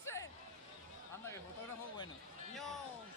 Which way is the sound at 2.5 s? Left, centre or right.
Centre.